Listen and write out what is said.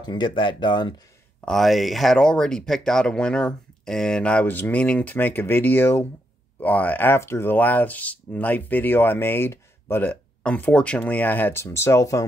And get that done. I had already picked out a winner, and I was meaning to make a video after the last knife video I made, but unfortunately I had some cell phone